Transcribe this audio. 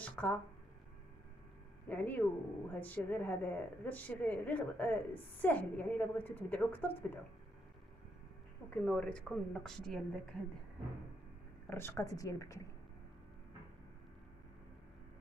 رشقه يعني. وهذا الشيء غير هذا غير شي غير سهل، يعني الا بغيتو تبدعوا أكثر تبدعوا. وكما وريتكم النقش ديال داك هاد الرشقات ديال بكري.